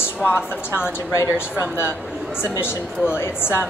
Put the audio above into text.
Swath of talented writers from the submission pool. It's